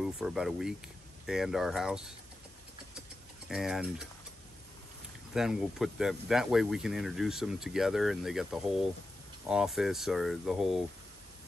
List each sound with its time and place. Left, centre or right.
0.0 s speech: centre
3.4 s speech: centre
5.3 s speech: centre